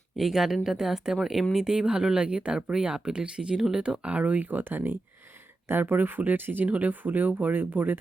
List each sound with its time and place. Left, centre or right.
0.2 s speech: centre; by 6.7 s right
6.7 s speech: right